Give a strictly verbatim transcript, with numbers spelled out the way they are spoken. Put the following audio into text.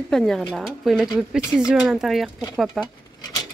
Panière là, vous pouvez mettre vos petits œufs à l'intérieur, pourquoi pas.